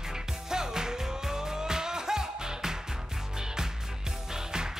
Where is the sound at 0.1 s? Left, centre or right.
Centre.